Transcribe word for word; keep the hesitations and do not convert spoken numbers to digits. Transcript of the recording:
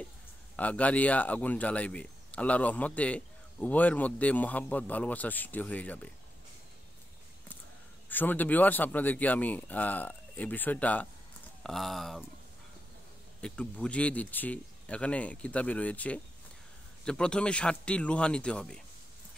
গাড়িয়া আগুন জ্বালাইবে। আল্লাহর রহমতে উভয়ের মধ্যে মহাব্বত ভালোবাসার সৃষ্টি হয়ে যাবে। সম্মানিত ভিউয়ার্স, আপনাদেরকে আমি এই বিষয়টা একটু বুঝিয়ে দিচ্ছি। এখানে কিতাবে রয়েছে যে প্রথমে ষাটটি লোহা নিতে হবে।